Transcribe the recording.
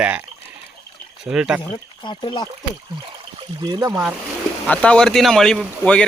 सरळ टाक. काट लागतं गेलं मार. आता वरती ना मळी वगैरे.